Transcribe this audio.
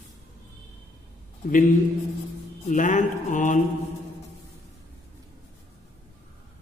Will land on.